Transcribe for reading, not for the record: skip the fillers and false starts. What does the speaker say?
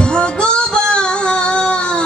ভগবান।